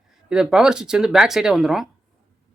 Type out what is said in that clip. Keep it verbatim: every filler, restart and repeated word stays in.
இது பவர் சுவிட்ச் வந்து பேக் சைடே வந்துடும்.